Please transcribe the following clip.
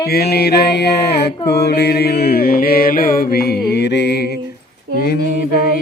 என் இதய குளிரில் எழுவீரே, என் இதய.